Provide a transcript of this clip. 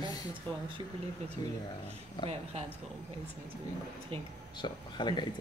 Ik vind het gewoon super lief natuurlijk. Ja. Maar ja, we gaan het wel opeten natuurlijk. Drinken. Zo, ga lekker eten.